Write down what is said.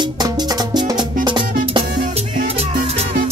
(no speech)